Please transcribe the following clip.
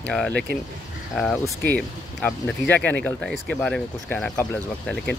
लेकिन उसकी अब नतीजा क्या निकलता है इसके बारे में कुछ कहना कबल अज़ वक्त है। लेकिन।